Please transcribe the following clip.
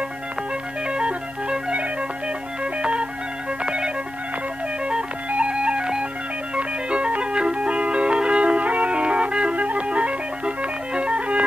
(no speech)